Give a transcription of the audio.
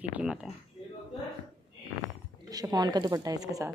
की कीमत है। शिफॉन का दुपट्टा है इसके साथ।